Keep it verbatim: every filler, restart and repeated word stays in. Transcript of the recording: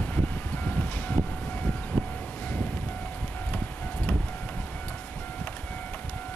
(no speech)